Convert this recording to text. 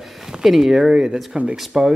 Any area that's kind of exposed.